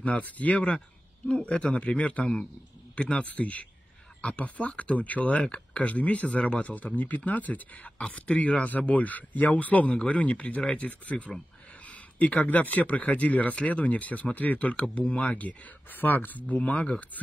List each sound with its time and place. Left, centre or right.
0.0 s speech: left